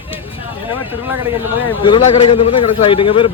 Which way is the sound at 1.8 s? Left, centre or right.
Centre.